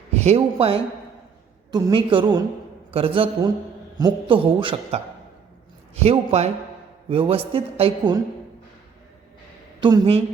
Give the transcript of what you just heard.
हे उपाय तुम्ही करून कर्जातून मुक्त होऊ शकता. हे उपाय व्यवस्थित ऐकून तुम्ही.